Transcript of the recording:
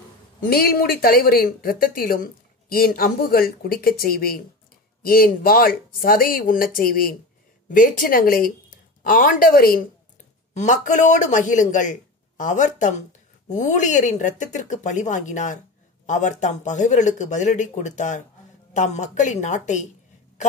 நீள்முடி தலைவரின் இரத்தத்திலும் என் அம்புகள் குடிக்கச் செய்வேன். என் வாள் சதையை உண்ணச் செய்வேன். வேற்றினங்களே, ஆண்டவரின் மக்களோடு மகிழுங்கள். அவர் தம் ஊழியரின் இரத்தத்திற்கு பழி வாங்கினார். அவர் தம் பகைவர்களுக்கு பதிலடி கொடுத்தார். தம் மக்களின் நாட்டை.